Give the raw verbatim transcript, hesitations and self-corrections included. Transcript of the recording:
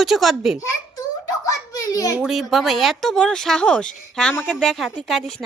হচ্ছে কদবেল। হ্যাঁ, দুটো কদবেল। ওরে বাবা, এত বড় সাহস! হ্যাঁ, আমাকে দেখা, তুই কাঁদিস না।